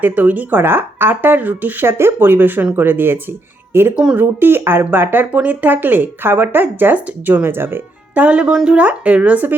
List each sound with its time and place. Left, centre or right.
0.0 s speech: right
3.9 s speech: centre
4.2 s speech: right